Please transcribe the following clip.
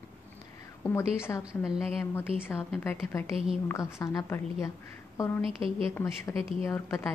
वो मुदीर साहब से मिलने गए। मुदीर साहब ने बैठे बैठे ही उनका अफसाना पढ़ लिया और उन्होंने कई एक मशवरे दिए और बताया।